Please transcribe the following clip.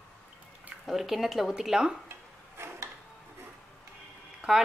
ஒரு கிண்ணத்தில் ஊற்றிக்கலாம்.